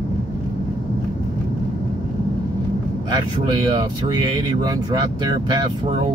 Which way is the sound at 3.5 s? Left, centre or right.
Centre.